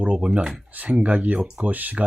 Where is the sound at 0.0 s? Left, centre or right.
Right.